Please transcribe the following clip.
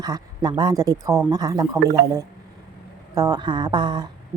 คะ หลังบ้านจะติดคลองนะคะลำคลองใหญ่ๆเลย ก็หาปลา